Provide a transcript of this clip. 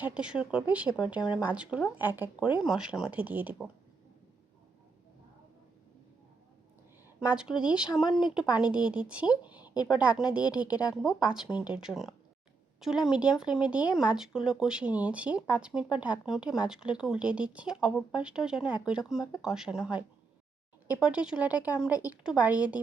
ছাড়তে শুরু করবে সে পর্যায়ে আমরা মাছগুলো এক এক করে মশলার মধ্যে দিয়ে দিব। মাছগুলো দিয়ে সামান্য একটু পানি দিয়ে দিচ্ছি। এরপর ঢাকনা দিয়ে ঢেকে রাখবো 5 মিনিটের জন্য। চুলা মিডিয়াম ফ্লেমে দিয়ে মাছগুলো কষিয়ে নিয়েছি। 5 মিনিট পর ঢাকনা উঠে মাছগুলোকে উল্টে দিচ্ছি। অপর পাশটাও যেন একই রকমভাবে কষানো হয়। এ পর্যায়ে চুলাটাকে আমরা একটু বাড়িয়ে দিব।